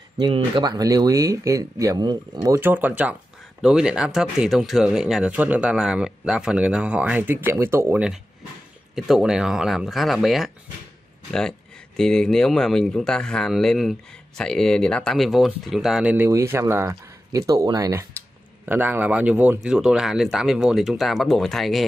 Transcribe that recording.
Nhưng các bạn phải lưu ý cái điểm mấu chốt quan trọng. Đối với điện áp thấp thì thông thường ấy, nhà sản xuất người ta làm ấy, đa phần người ta họ hay tiết kiệm cái tụ này. Cái tụ này họ làm khá là bé. Đấy. Thì nếu mà chúng ta hàn lên chạy điện áp 80V thì chúng ta nên lưu ý xem là cái tụ này này nó đang là bao nhiêu vôn. Ví dụ tôi hàn lên 80V thì chúng ta bắt buộc phải thay cái.